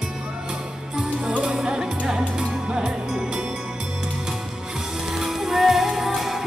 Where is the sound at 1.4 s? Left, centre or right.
Centre.